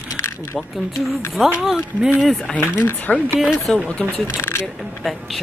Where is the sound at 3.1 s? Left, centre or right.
Centre.